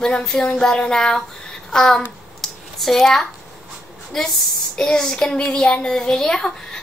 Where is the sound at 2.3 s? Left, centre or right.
Centre.